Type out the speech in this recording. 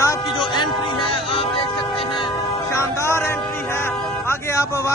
आपकी जो एंट्री है आप देख सकते हैं, शानदार एंट्री है। आगे आप।